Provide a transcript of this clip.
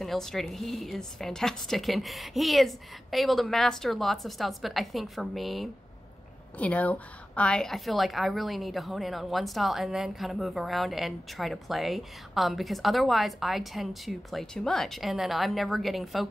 And illustrator. He is fantastic, and he is able to master lots of styles. But I think for me, you know, I feel like I really need to hone in on one style and then kind of move around and try to play, because otherwise I tend to play too much and then I'm never getting focused.